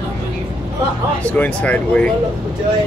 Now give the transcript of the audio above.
It's going sideways.